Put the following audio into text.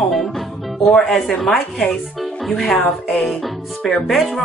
Home, or as in my case, you have a spare bedroom.